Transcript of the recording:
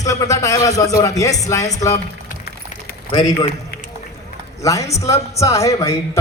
Club करता टाळ्या वाजवा जोरात. Yes, Lions Club, very good. Lions क्लबचा आहे भाई.